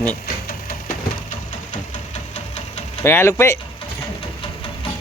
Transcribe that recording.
นี่ เป็นไงลูกพี่?